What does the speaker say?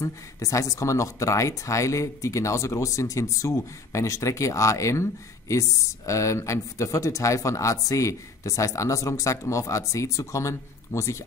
Das heißt, es kommen noch drei Teile, die genauso groß sind, hinzu. Meine Strecke AM ist der vierte Teil von AC. Das heißt, andersrum gesagt, um auf AC zu kommen, muss ich